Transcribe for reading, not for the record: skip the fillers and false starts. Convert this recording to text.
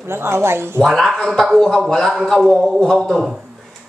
Walang away. Wala kang pag-uhaw, wala kang kauhaw doon.